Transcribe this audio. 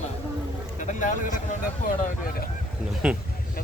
കടലിൽ ആള് കിടക്കുന്നോണ്ട് എപ്പോ വേണോ അവര് വരാം.